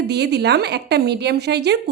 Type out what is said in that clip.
দিয়ে দিলাম একটা মিডিয়াম সাইজের।